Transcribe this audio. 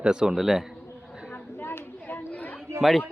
രസമുണ്ട് അല്ലേ? മടി.